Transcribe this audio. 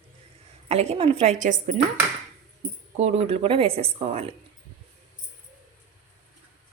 అలాగే మనం ఫ్రై చేసుకున్న కోడిగుడ్లు కూడా వేసేసుకోవాలి.